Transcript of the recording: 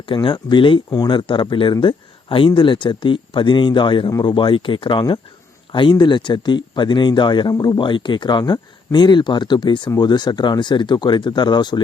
இருக்குங்க. விலை ஓனர் தரப்பிலிருந்து 5,15,000 ரூபாய் கேட்குறாங்க. 5,15,000 ரூபாய் கேட்குறாங்க. நேரில் பார்த்து பேசும்போது சற்று அனுசரித்து குறைத்து தரதா சொல்லி.